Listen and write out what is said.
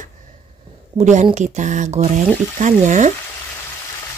Kemudian kita goreng ikannya.